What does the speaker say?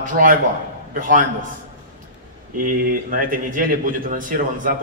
Driver behind this. И на этой неделе будет анонсирован запуск.